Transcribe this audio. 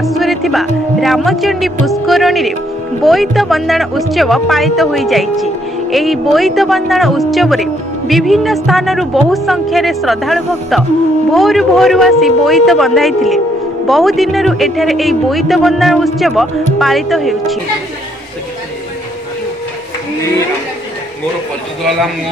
ପାର୍ଶ୍ୱରେ ଥିବା ରାମଚଣ୍ଡୀ ପୁଷ୍କରଣୀରେ ବୋଇତ ବନ୍ଦାଣ ଉତ୍ସବ ପାଳିତ ହୋଇଯାଇଛି। ଏହି ବୋଇତ ବନ୍ଦାଣ ଉତ୍ସବରେ ବିଭିନ୍ନ ସ୍ଥାନରୁ ବହୁ ସଂଖ୍ୟାରେ ଶ୍ରଦ୍ଧାଳୁ ଭକ୍ତ ଭୋରୁ ଭୋରୁ ଆସି ବୋଇତ ବନ୍ଦାଇଥିଲେ। ବହୁ ଦିନରୁ ଏଠାରେ ଏହି ବୋଇତ ବନ୍ଦାଣ ଉତ୍ସବ ପାଳିତ ହେଉଛି। ମୋର ପରିଚିତ ହେଲା ମୁଁ।